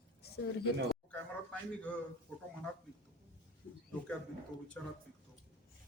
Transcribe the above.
Sir, हे धन्यवाद. कॅमेरात नाही निघत फोटो, मनात निघतो, डोक्यात निघतो, विचारात निघतो.